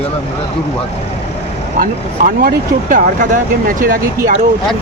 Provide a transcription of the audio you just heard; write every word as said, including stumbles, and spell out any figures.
গেলাম, এটা দুর্ভাগ্য। আন- আনোয়ারের চোটটা আরকাদাকে ম্যাচের আগে কি আরো?